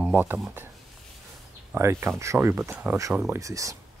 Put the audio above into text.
Bottom. I can't show you, but I'll show you like this.